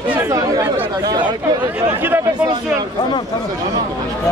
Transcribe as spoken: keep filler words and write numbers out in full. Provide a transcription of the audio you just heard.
İki dakika konuşun. Tamam tamam.